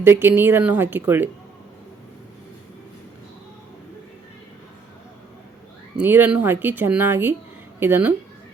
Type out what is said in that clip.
ಇದಕ್ಕೆ ನೀರನ್ನು ಹಾಕಿಕೊಳ್ಳಿ. ನೀರನ್ನು ಹಾಕಿ ಚೆನ್ನಾಗಿ ಇದನ್ನು.